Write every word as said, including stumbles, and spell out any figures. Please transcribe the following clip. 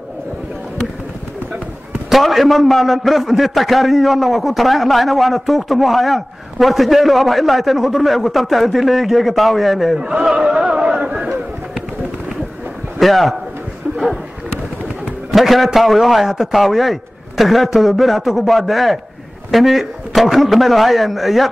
Tol iman maalan ref intii takaarinyona waa ku taraan lahayna waana tuugta mu hayaan warta jeelo aba ilaa tan hudurle ku tabta intii leeyahay taawiyaa leeyahay. Ya may kale taawiyo hay hata taawiyay tagraar todober hata ku baadee ini tolkan dhamay lahay ya.